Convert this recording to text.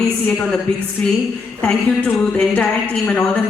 See it on the big screen. Thank you to the entire team and all the